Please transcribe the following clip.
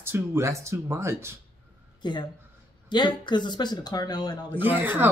That's too much. Yeah. Yeah, because especially the Carno and all the cars.